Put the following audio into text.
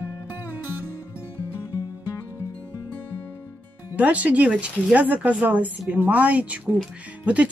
Дальше, девочки, я заказала себе маечку. Вот эти